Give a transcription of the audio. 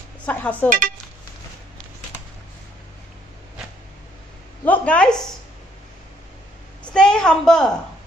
Side hustle. Look, guys, stay humble.